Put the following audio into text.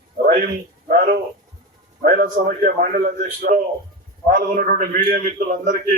రహీం గారు, మహిళా సమైక్య మండల అధ్యక్షులు, పాల్గొన్నటువంటి మీడియా మిత్రులందరికీ.